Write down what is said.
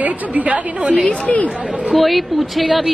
बेच दिया इन्होंने। सीरियसली? कोई पूछेगा भी।